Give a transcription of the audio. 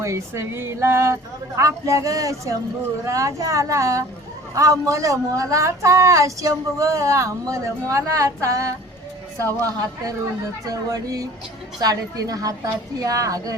वैसवीला आपल्या ग शंभू राजाला, अमल मोलाचा शंभू ग अमल मोलाचा. 1.25 हात रुंद चवडी, 3.5 हाताची आग.